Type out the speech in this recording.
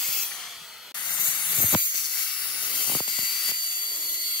(no speech)